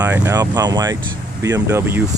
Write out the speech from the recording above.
My Alpine White BMW.